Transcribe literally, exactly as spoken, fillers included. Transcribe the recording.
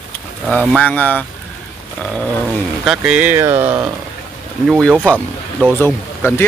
À, mang à, các cái nhu yếu phẩm, đồ dùng cần thiết.